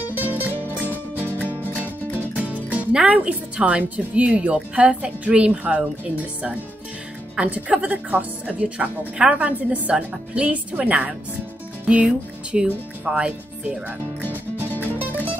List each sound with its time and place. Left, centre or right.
0.1 s music: right
3.1 s speech: right